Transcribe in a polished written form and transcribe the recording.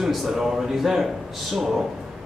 Students that are already there. So,